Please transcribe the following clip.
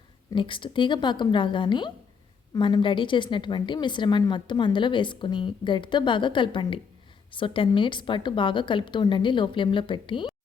Next తీగ పాకం రాగానే మనం రెడీ చేసినటువంటి మిశ్రమాన్ని మొత్తం అందులో వేసుకుని గరిటతో బాగా కలపండి. సో 10 మినిట్స్ పాటు బాగా కలుపుతూ ఉండండి లో ఫ్లేమ్లో పెట్టి.